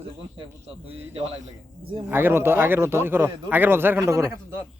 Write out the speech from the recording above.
আগের মতো ই করো, আগের মতো চার খন্ড করো।